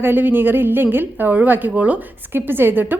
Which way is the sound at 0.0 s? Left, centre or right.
Right.